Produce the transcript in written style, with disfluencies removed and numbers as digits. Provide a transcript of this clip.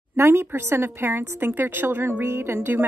90% of parents think their children read and do